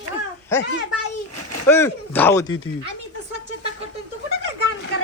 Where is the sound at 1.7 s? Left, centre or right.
Centre.